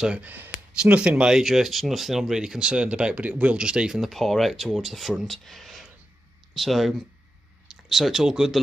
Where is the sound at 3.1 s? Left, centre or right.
Right.